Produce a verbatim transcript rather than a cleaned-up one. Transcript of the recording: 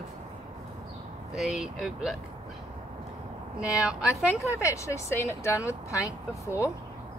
The oobleck. Now, I think I've actually seen it done with paint before.